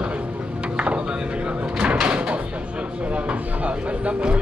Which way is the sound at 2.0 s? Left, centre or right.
Right.